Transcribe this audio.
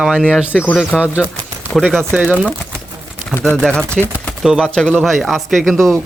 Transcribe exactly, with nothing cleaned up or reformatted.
নামায় নিয়ে আসছি খুঁটে খাওয়ার জ- খুঁটে খাচ্ছে, এই জন্য আপনাদের দেখাচ্ছি। তো বাচ্চাগুলো ভাই আজকে কিন্তু।